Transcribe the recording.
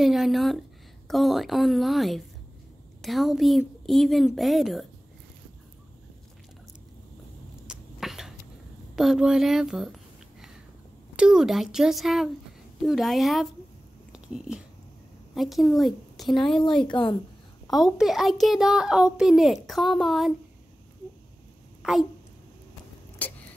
Did I not go on live? That'll be even better. But whatever. Dude, I can like, open, I cannot open it. Come on.